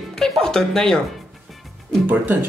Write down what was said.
Que é importante, né, Ian? Importante.